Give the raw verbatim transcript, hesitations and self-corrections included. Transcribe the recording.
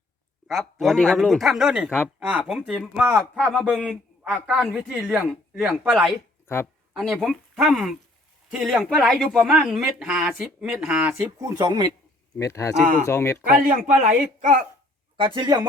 ครับ สวัสดีครับลุง ผมทำเด้อนี่ ครับ อ่าผมสิมาพามาเบิ่งอาการวิธีเลี้ยงเลี้ยงปลาไหล ครับ อันนี้ผมทำที่เลี้ยงปลาไหลอยู่ประมาณเม็ดห้าสิบเม็ดห้าสิบคูณสองเม็ด เม็ดห้าสิบคูณสองเม็ด การเลี้ยงปลาไหลก็ก็สิเลี้ยง